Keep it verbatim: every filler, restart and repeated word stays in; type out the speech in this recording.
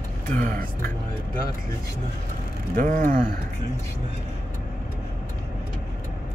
Так. Снимает, да, отлично. Да. Отлично.